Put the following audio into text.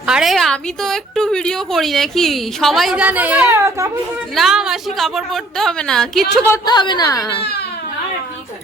আরে আমি তো একটু ভিডিও করি নাকি, সবাই জানে। না মাসি, কাপড় পরতে হবে না, কিচ্ছু করতে হবে না।